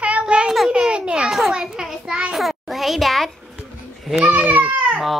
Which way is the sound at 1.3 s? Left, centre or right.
Centre.